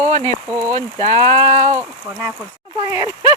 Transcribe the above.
น เห็ดโคนเจ้า หัวหน้าคน ผ่อเห็ด